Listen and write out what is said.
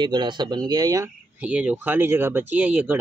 ये गड़ा सा बन गया यहाँ, ये जो खाली जगह बची है ये गड़ा।